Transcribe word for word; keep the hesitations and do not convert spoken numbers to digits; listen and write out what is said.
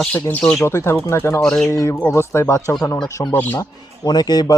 আছে, কিন্তু যতই থাকুক না কেন ওর এই অবস্থায় বাচ্চা ওঠানো অনেক সম্ভব না। অনেকেই।